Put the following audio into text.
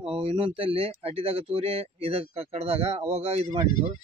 ಇನ್ನೊಂದು ತಲ್ಲಿ ಅಡ್ಡಿದಾಗ ತೂರಿ ಇದಕ್ಕೆ ಕಡ್ದಾಗ ಅವಾಗ ಇದು ಮಾಡಿದರು.